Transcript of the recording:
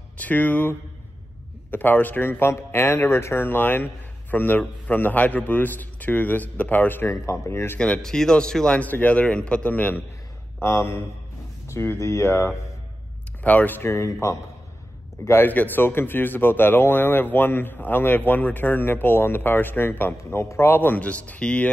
to the power steering pump and a return line from the HydroBoost to the power steering pump. And you're just gonna tee those two lines together and put them in to the power steering pump. Guys get so confused about that. Oh, I only have one return nipple on the power steering pump. No problem, just tee